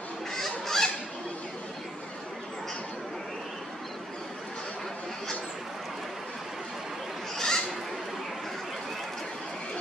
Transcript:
(no speech)